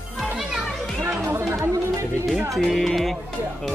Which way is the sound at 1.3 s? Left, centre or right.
Right.